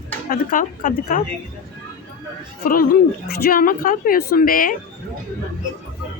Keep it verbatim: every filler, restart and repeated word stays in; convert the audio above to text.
Hadi kalk, hadi kalk. Kuruldum kucağıma, kalkmıyorsun be.